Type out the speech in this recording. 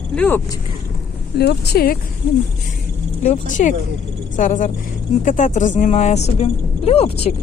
Любчик. Любчик. Любчик. Зараз, зараз. Він катетер знімає собі. Любчик.